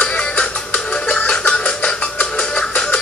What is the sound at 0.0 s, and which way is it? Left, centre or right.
Music, left.